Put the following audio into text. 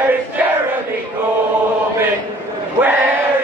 Is Jeremy Corbyn? Where